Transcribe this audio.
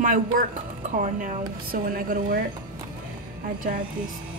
My work car now, so when I go to work, I drive this.